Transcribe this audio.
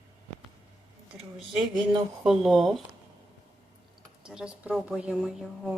Друзі, він охолов. Зараз пробуємо його.